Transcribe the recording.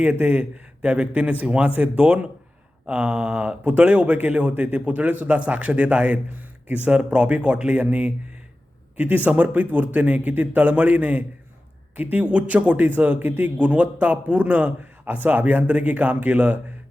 येथे त्या व्यक्तीने सिंहाचे दोन पुतळे उभे केले होते. ते पुतळेसुद्धा साक्ष देत आहेत की सर प्रॉबी कॉटली यांनी किती समर्पित वृत्तीने, किती तळमळीने, किती उच्च कोटीचं, किती गुणवत्तापूर्ण असं अभियांत्रिकी काम केलं.